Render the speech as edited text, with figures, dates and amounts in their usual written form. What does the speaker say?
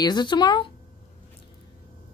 Is it tomorrow?